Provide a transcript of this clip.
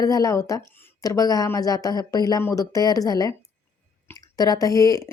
झाला होता. तर बघा, हा माझा आता हा पहिला मोदक तयार झाला आहे. तर आता हे.